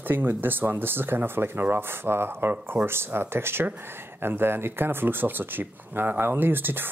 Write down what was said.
Thing with this one, this is kind of like a rough or coarse texture, and then it kind of looks also cheap. I only used it.